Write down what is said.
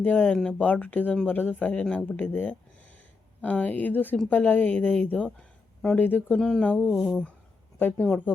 Border design ಬರೋದು fashion ಆಗಿಬಿಟ್ಟಿದೆ. ಇದು ಸಿಂಪಲ್ಲಾಗೇ ಇದೆ ಇದು. ನೋಡಿ, ಇದಕ್ಕೂ ನಾವು ಪೈಪಿಂಗ್ ಹೊಡ್ಕೊ.